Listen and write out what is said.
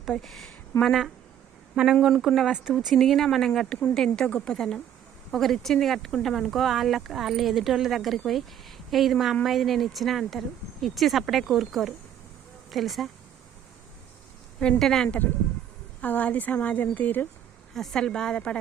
మనం కొనుక్కున్న వస్తువు చినిగినా మనం కట్టుకుంటే ఎంతో గొప్పతనం. ఒకరు ఇచ్చింది కట్టుకుంటాం అనుకో, వాళ్ళు ఎదుటోళ్ళ దగ్గరికి పోయి ఏ ఇది మా అమ్మాయిది నేను ఇచ్చినా అంటారు. ఇచ్చి సపడే కోరుకోరు తెలుసా, వెంటనే అంటారు. అది సమాజం తీరు. అస్సలు బాధపడ.